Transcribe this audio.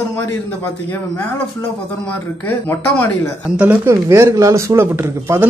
மாதிரி இருந்து பாத்தீங்க, மேல ஃபுல்லா புதர் மாதிரி இருக்கு. மொட்டை மாடியில அந்த அளவுக்கு வேர்களால சூழப்பட்டிருக்கு.